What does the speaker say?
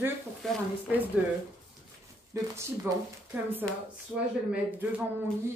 Pour faire un espèce de petit banc comme ça. Soit je vais le mettre devant mon lit.